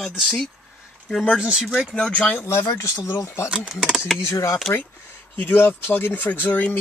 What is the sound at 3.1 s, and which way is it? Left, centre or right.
Speech, left.